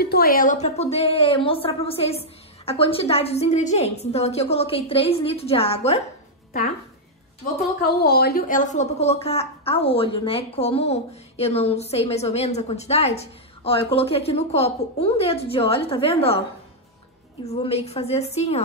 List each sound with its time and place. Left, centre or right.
0.0 s a woman's voice: left
8.0 s a woman's voice: left
17.5 s a woman's voice: centre